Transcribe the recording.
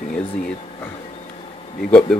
You see it? Big up the